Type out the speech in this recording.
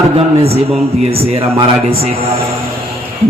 জন্য জীবন দিয়েছে, এরা মারা গেছে।